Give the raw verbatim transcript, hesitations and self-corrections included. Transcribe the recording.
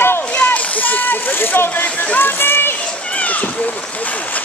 It's a, it's, it's a, it's a, it's a game of taking it.